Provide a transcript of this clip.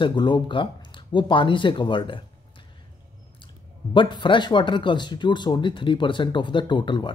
है ग्लोब का, वो पानी से कवर्ड है। But fresh water constitutes only 3% of the total water.